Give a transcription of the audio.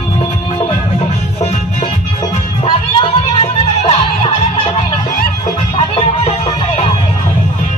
भाभी लोगों को भी नाचना पड़ेगा, भाभी लोगों को नाचना पड़ेगा।